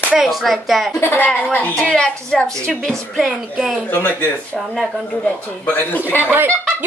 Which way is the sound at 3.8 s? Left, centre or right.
Left.